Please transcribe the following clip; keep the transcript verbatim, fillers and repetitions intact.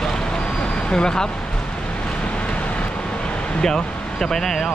ถึงแล้วครับ เดี๋ยวจะไปไหนแล้ว